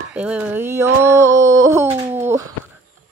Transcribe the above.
Wait, wait, wait, yo.